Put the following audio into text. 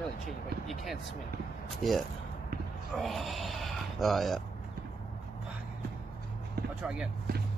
Really cheating, but you can swing. Yeah. Oh, yeah. I'll try again.